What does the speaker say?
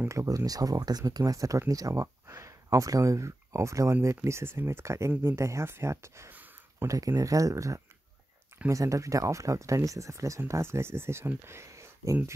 Glaube ich. Und ich hoffe auch, dass Mickey Master dort nicht aber auflauern wird. Nicht, dass er mir jetzt gerade irgendwie hinterherfährt oder generell oder mir dann dort wieder auflaut oder nicht, dass er vielleicht schon da ist. Vielleicht ist er schon irgendwie.